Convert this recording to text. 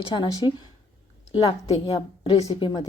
छान अशी लागते या रेसिपीमध्ये.